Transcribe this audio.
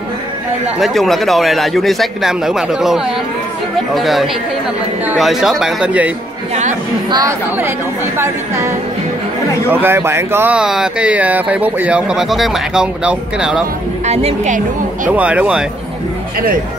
Nói chung là cái đồ này là unisex, nam nữ mặc được luôn. Ok. Rồi shop bạn tên gì? Dạ. Shop này là Barita. Ok, bạn có cái Facebook gì không? Bạn có cái mạc không? Đâu, cái nào đâu? À, name card đúng không? Đúng rồi, đúng rồi.